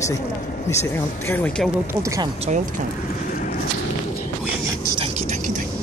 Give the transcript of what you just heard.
See, let me see. Hang on. Go away. Go, hold the camera. Sorry, hold the camera. Oh yeah. Just thank you, thank you, thank you.